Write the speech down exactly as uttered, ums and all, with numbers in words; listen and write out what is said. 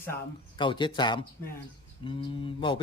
สาม เก้าเจ็ดสาม แม่น อืมเว้า